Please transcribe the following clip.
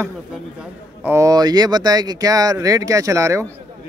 और ये बताए कि क्या रेट क्या चला रहे हो?